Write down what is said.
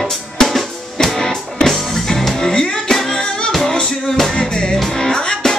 You got emotion, baby. I